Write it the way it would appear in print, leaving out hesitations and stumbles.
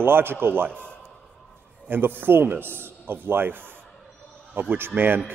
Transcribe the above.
Biological life and the fullness of life of which man.